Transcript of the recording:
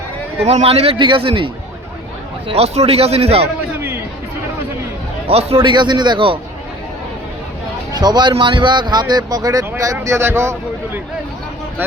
তোমার money bag ঠিক আছে নি? অস্ত্র ঠিক আছে নি? যাও, অস্ত্র ঠিক আছে নি দেখো। সবার মানি ব্যাগ হাতে পকেটে টাইপ দিয়ে দেখো।